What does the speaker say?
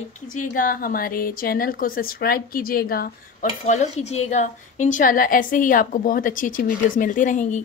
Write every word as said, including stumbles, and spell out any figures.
कीजिएगा, हमारे चैनल को सब्सक्राइब कीजिएगा और फॉलो कीजिएगा। इंशाल्लाह ऐसे ही आपको बहुत अच्छी अच्छी वीडियोस मिलती रहेंगी।